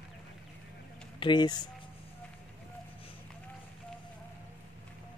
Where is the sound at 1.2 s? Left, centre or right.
Centre.